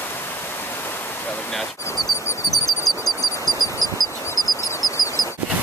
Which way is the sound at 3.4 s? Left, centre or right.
Right.